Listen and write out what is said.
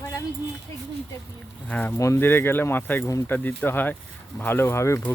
আমি মাথায় ঘুমটা দিয়ে দিই। হ্যাঁ, মন্দিরে গেলে মাথায় ঘুমটা দিতে হয় ভালোভাবে।